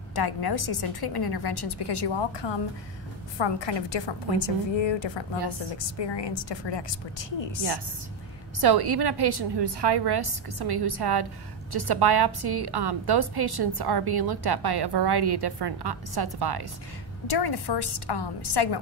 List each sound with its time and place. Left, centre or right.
0.1 s a woman's voice: left
8.5 s a woman's voice: right
17.3 s a woman's voice: left